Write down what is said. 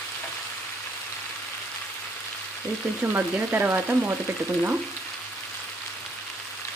ఇది కొంచెం మగ్గిన తర్వాత మూత పెట్టుకుందాం.